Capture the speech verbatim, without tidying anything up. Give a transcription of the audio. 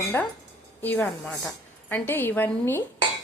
ఇవి అన్నమాట. అంటే ఇవన్నీ.